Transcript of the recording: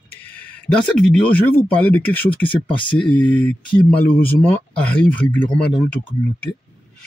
Dans cette vidéo, je vais vous parler de quelque chose qui s'est passé et qui malheureusement arrive régulièrement dans notre communauté.